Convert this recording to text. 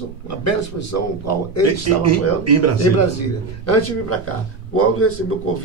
Uma bela exposição, no qual ele estava apoiando em Brasília. Antes de vir para cá, quando recebi o convite.